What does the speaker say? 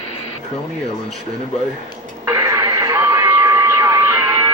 Coney Island standing by.